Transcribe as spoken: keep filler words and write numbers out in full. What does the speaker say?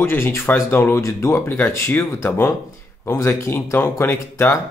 A gente faz o download do aplicativo, tá bom? Vamos aqui então conectar.